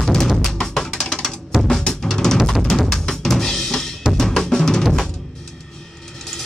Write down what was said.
(no speech)